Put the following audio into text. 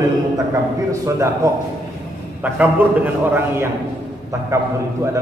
Mutakabbir sedekah. Takabur dengan orang yang takabur itu adalah.